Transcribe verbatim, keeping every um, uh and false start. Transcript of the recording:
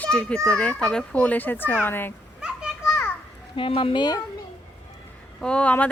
বৃষ্টির ভিতরে, তবে ফুল এসেছে অনেক। হ্যাঁ মাম্মি, ও আমাদের।